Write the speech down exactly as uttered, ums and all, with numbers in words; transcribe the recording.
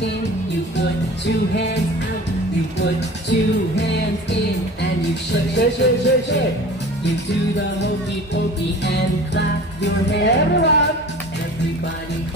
In, you put two hands out, you put two hands in, and you shake, Shake, shake, shake, shake. You do the hokey pokey and clap your hands. Everyone. Everybody.